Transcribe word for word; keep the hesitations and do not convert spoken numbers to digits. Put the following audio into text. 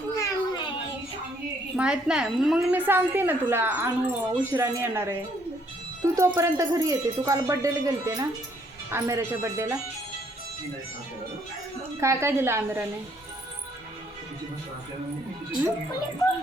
माहित नाही. मग मी सांगते ना तुला, आणू उशिराने येणार आहे. तू तोपर्यंत घरी येते. तू काल बड्डेला गेलते ना, आमिराच्या बड्डेला? काय काय दिलं आमिराने?